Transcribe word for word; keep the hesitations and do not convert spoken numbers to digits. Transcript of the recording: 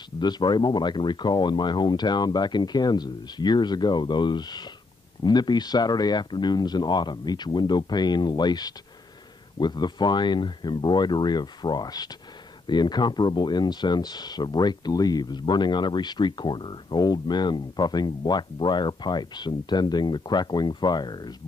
This very moment I can recall in my hometown back in Kansas, years ago, those nippy Saturday afternoons in autumn, each window pane laced with the fine embroidery of frost, the incomparable incense of raked leaves burning on every street corner, old men puffing black briar pipes and tending the crackling fires.